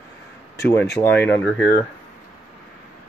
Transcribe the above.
2-inch line under here.